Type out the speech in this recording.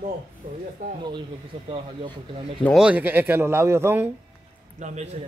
No, todavía está. No, yo creo que eso estaba salió porque la mecha. No, es que los labios son. La mecha ya.